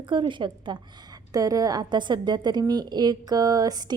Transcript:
करू शकता. तर आता सध्या तरी मी एक स्टिक.